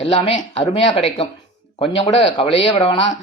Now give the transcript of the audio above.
எல்லாமே அருமையாக கிடைக்கும். கொஞ்சம் கூட கவலையே விட வேணாம்.